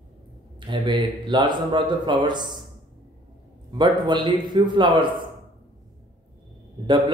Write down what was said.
Have a large number of the flowers, but only few flowers develop.